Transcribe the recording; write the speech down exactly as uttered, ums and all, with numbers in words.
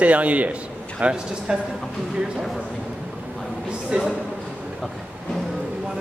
It on your ears. All right. Just, just test it. Can you hear yourself? Just say something. Okay.